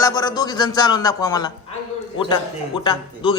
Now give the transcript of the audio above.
बरं, दोघी जण चालून दाखवा मला. उठा उठा दोघी.